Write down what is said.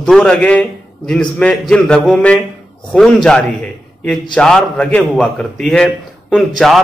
दो रगें जिन रगों में खून जारी है, ये चार रगें हुआ करती है। उन चार।